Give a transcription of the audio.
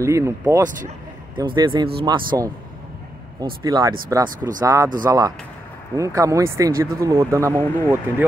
Ali no poste tem os desenhos dos maçons, com os pilares, braços cruzados, olha lá. Um com a mão estendida do outro, dando a mão do outro, entendeu?